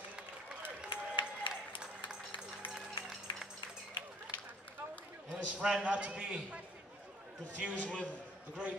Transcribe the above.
And his friend, not to be confused with the great